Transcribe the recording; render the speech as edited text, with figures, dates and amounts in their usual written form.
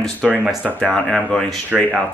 I'm just throwing my stuff down and I'm going straight out.